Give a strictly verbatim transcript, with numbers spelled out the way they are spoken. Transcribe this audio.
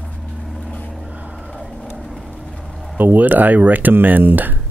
Would I recommend?